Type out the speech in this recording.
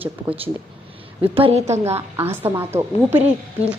చెప్పుకొచ్చింది. విపరీతంగా ఆస్తమాతో ఊపిరి.